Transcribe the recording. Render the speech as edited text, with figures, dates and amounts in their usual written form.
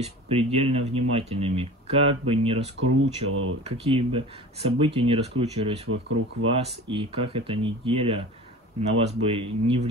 Предельно внимательными, как бы ни раскручивало, какие бы события ни раскручивались вокруг вас и как эта неделя на вас бы не